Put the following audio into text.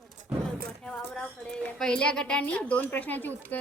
पहिल्या गटाने दोन प्रश्नांची उत्तर.